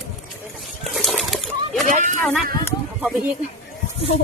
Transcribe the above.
เดี๋ยว เดี๋ยว เอานะ เอาเข้าไปอีก